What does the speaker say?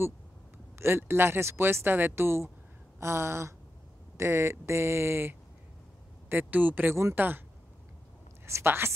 La respuesta de tu pregunta. Es fácil.